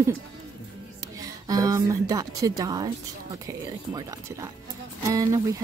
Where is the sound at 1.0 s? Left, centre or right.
Centre.